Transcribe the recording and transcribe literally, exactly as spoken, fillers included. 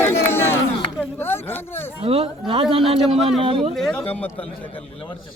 రాజన్న లింగమన్నారు. గంగమ్మ తల్లి దగ్గర నిలబడి.